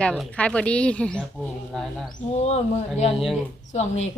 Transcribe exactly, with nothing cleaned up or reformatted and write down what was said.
ก็ขายบ่ดี จับมือหลายล้าน โอ้มือเดือนช่วงนี้.